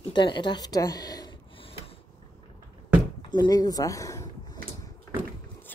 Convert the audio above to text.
Then it'd have to manoeuvre.